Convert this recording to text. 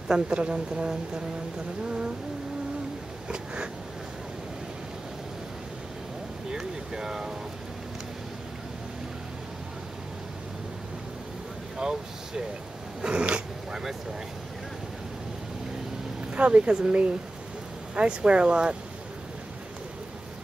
Dun, dun, dun, dun, dun, dun, dun, dun. Here you go. Oh shit. Why am I swearing? Probably because of me. I swear a lot.